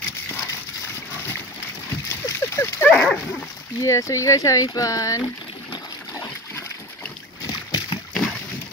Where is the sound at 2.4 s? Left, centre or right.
Left.